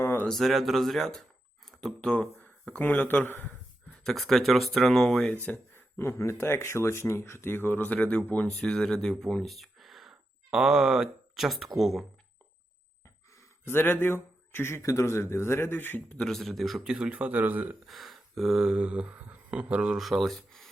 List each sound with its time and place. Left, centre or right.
0.3 s speech: centre
1.6 s a sound: centre
2.0 s speech: centre
4.0 s speech: centre
5.3 s speech: left
6.0 s speech: left; by 12.0 s centre
13.7 s speech: left
16.1 s speech: centre
17.1 s speech: right
17.8 s speech: centre
20.0 s speech: centre